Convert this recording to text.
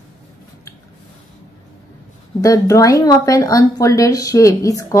The drawing of an unfolded shape is called.